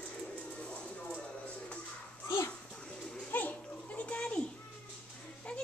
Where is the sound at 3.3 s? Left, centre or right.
Left.